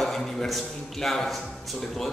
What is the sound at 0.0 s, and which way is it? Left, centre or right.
A man's voice, centre.